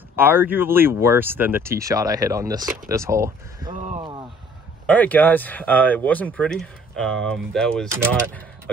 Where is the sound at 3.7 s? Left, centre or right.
Right.